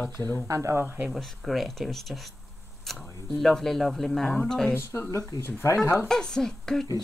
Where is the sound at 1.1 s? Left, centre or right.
Centre.